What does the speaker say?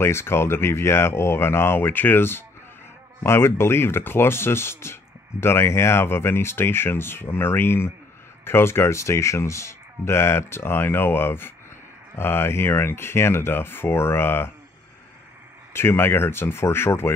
Place called Rivière aux Renards, which is, I would believe, the closest that I have of any stations, marine Coast Guard stations that I know of here in Canada for 2 megahertz and 4 shortwave.